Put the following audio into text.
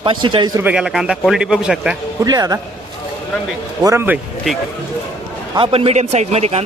540 रुपये गेला कांदा. क्वालिटी बघू शकता. कुठले दादा? ओरंबे. ठीक आहे. हा पण मीडियम साईजमध्ये कांदा.